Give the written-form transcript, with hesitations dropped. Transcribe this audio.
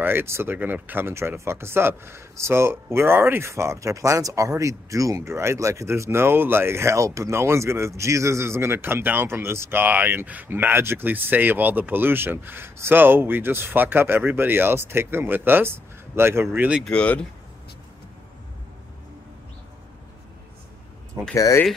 Right? So they're going to come and try to fuck us up. So we're already fucked. Our planet's already doomed, right? Like, there's no, like, help. No one's going to, Jesus isn't going to come down from the sky and magically save all the pollution. So we just fuck up everybody else, take them with us, like a really good, okay?